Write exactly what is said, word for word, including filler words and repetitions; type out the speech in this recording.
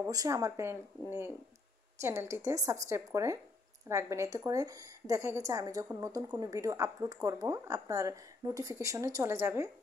অবশ্যই আমার চ্যানেলটিতে সাবস্ক্রাইব করে রাখবেন। এতে করে দেখা গেছে আমি যখন নতুন কোনো ভিডিও আপলোড করব আপনার নোটিফিকেশনে চলে যাবে।